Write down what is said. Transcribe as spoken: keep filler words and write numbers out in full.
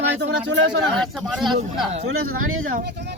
ভাই, তোমরা চলে এসো না, চলে এসো, দাঁড়িয়ে যাও।